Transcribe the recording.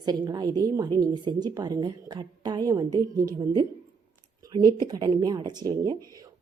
சரிங்களா? இதே மாதிரி நீங்கள் செஞ்சு பாருங்கள். கட்டாயம் வந்து நீங்கள் வந்து அனைத்து கடனுமே அடைச்சிருவீங்க.